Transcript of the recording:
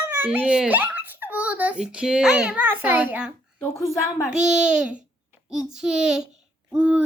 1, Burada. 2, Hayır, ben sayacağım. 9'dan baş. 1, 2, 3.